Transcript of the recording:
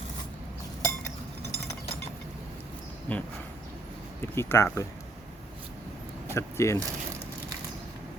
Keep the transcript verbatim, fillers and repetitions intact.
เนี่ย เป็นขี้กากเลย ชัดเจน